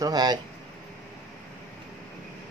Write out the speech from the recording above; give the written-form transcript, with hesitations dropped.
Số 2.